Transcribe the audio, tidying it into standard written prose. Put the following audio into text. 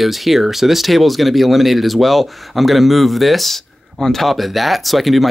Here. So this table is going to be eliminated as well. I'm going to move this on top of that so I can do my